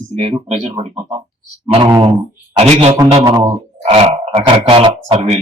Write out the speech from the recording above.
లేదు, ప్రెషర్ పడిపోతాం మనము. అదే కాకుండా మనం రకరకాల సర్వేలు.